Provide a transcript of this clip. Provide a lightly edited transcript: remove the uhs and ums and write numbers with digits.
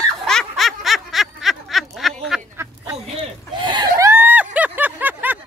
Oh, yeah.